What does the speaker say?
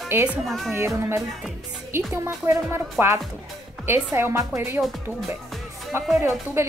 Esse é o maconheiro número 3. E tem o maconheiro número 4. Esse é o maconheiro youtuber. O maconheiro youtuber, ele